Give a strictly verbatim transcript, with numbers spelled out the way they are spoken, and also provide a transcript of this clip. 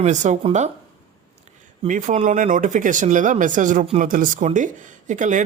Miss అవ్వకుండా మీ ఫోన్లోనే notification లేదా మెసేజ్ రూపంలో తెలుసుకోండి. ఇక లేట్.